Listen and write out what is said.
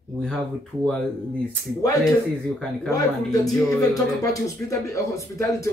We have tourist places you can come and Why couldn't he enjoy. Even talk about hospitality?